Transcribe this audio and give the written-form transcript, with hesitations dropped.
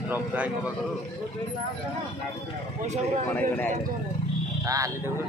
ରବି ଭାଇଙ୍କ ପାଖରୁ। କଣେଇ କଣେଇ ଆଇଲେ। ଆଲି ଦେଖୁ।